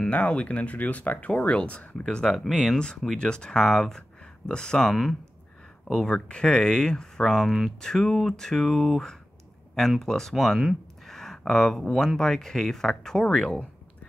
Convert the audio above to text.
Now we can introduce factorials, because that means we just have the sum over k from 2 to n plus 1 of 1 by k factorial.